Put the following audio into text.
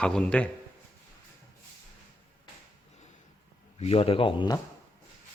가구인데 위아래가 없나?